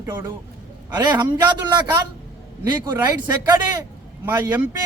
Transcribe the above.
అరే హంజాదుల్లా ఖాన్, నీకు రైట్స్ ఎక్కడి? మా ఎంపీ.